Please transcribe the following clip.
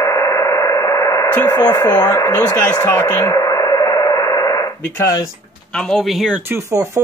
244, those guys talking, because I'm over here 244.